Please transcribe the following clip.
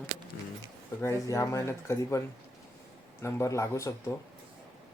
तर काही या महिन्यात कधी पण नंबर लागू शकतो.